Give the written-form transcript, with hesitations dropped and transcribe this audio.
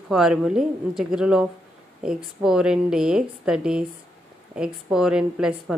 Formulae: integral of x power n dx, that is x power n plus 1.